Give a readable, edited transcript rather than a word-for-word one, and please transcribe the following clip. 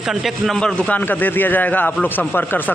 Contact number दुकान का दे दिया जाएगा, आप लोग संपर्क कर सकते।